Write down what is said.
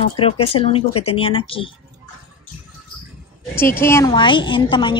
No, creo que es el único que tenían aquí. DKNY en tamaño